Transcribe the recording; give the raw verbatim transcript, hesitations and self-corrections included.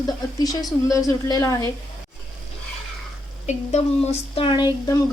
अतिशय सुंदर सुटलेला आहे, एकदम मस्त आणि एकदम.